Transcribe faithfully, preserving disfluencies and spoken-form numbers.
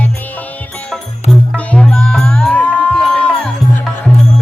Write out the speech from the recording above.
Velu Deva.